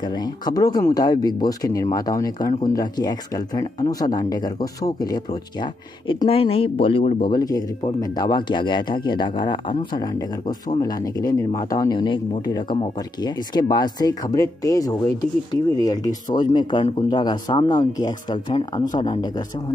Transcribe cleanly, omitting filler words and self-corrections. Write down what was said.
कर रहे हैं। खबरों के मुताबिक बिग बॉस के निर्माताओं ने करण कुंद्रा की एक्स गर्लफ्रेंड अनुषा दांडेकर को शो के लिए अप्रोच किया। इतना ही नहीं, बॉलीवुड बबल की एक रिपोर्ट में दावा किया गया था कि अदाकारा अनुषा दांडेकर को शो में लाने के लिए निर्माताओं ने उन्हें एक मोटी रकम ऑफर की है। इसके बाद से ही खबरें तेज हो गई थी कि TV reality shows में करण कुंद्रा का सामना उनकी एक्स गर्लफ्रेंड अनुषा दांडेकर से होने।